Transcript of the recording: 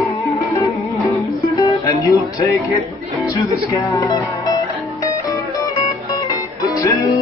And you'll take it to the sky. But till